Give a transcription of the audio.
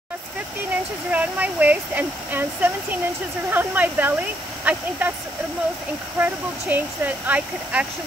15 inches around my waist and 17 inches around my belly. I think that's the most incredible change that I could actually